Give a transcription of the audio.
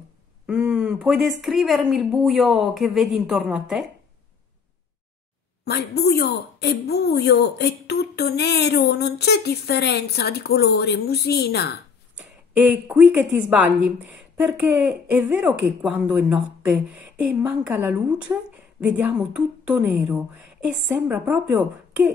Puoi descrivermi il buio che vedi intorno a te? Ma il buio è buio, è tutto nero, non c'è differenza di colore, Musina. È qui che ti sbagli, perché è vero che quando è notte e manca la luce vediamo tutto nero e sembra proprio che